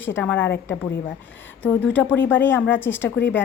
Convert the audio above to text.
সেটা আমার আর একটা পরিবার। তো দুটা পরিবারেই আমরা চেষ্টা করি।